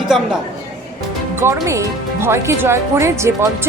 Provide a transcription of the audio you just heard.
দিতাম না। গরমে ভয়কে জয় করে যে 50।